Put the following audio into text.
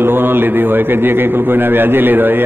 લોનો લીધી હોય કે જે કંઈક કોઈના વ્યાજે લીધા હોય, એ.